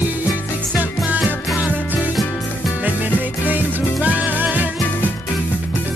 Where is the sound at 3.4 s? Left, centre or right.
Right.